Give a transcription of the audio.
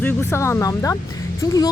Duygusal anlamda. Çünkü yol